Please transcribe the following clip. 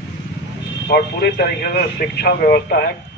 और पूरी तरीके से शिक्षा व्यवस्था है।